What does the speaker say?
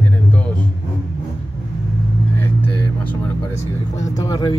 Tienen todos más o menos parecido. Y cuando estaba.